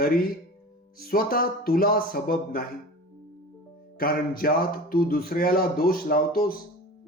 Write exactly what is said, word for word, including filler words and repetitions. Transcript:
तरी स्वतः तुला सबब नाही, कारण ज्यात तू दुसऱ्याला दोष लावतोस.